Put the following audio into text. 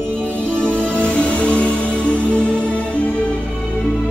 (no speech)